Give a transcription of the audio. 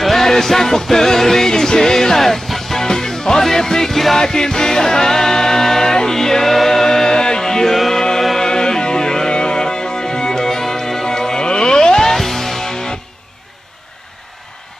Erősen fog törvény és élet, azért még királyként élhet. Yeah, yeah, yeah, yeah.